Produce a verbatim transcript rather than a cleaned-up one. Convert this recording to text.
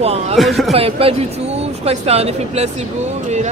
Avant, je croyais pas du tout. Je croyais que c'était un effet placebo, mais là.